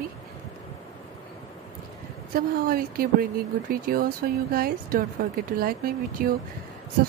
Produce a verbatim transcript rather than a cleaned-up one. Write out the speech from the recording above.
Somehow I will keep bringing good videos for you guys. Don't forget to like my video, subscribe.